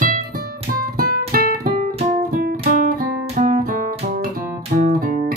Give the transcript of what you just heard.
(no speech)